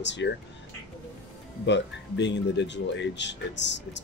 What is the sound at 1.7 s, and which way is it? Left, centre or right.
Speech, left.